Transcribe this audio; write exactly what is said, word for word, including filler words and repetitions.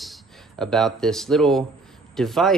About this little device.